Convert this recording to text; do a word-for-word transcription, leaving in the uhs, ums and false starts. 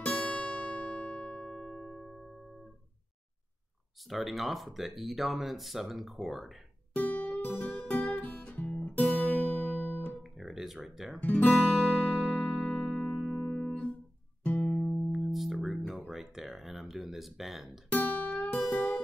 Starting off with the E dominant seven chord. There it is right there. That's the root note right there. And I'm doing this bend.